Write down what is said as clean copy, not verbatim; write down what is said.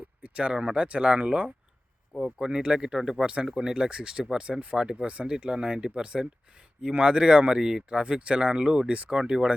ఇచ్చారనమాట చలాన్లో. కొన్నిట్లకి 20%, కొన్నిట్లకి 60%, 40%, ఇట్లా 90% ఈ మాదిరిగా మరి ట్రాఫిక్ చలాన్లు డిస్కౌంట్ ఇవ్వడం.